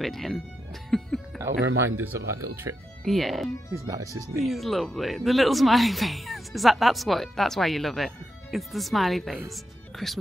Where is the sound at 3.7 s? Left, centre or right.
Right.